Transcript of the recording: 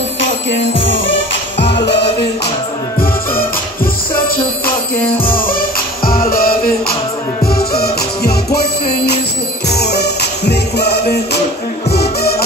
Fucking hoe, I love it. You're such a fucking hoe, I love it. Your boyfriend is a dork, McLovin.